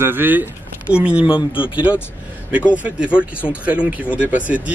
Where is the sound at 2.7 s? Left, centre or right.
Centre.